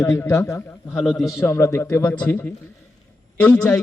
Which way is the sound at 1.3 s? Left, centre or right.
Left.